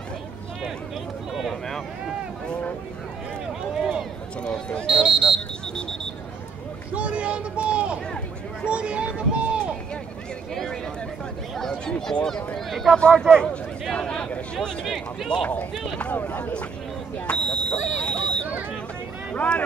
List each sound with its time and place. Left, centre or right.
1.3 s a sound: centre
4.5 s speech: centre
4.8 s speech: centre
6.9 s speech: right
8.6 s a sound: right
10.5 s a sound: centre
12.1 s speech: centre
12.5 s speech: centre
16.2 s speech: left
17.3 s speech: centre